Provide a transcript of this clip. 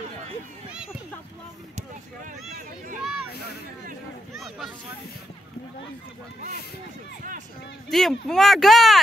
Дим, помогай!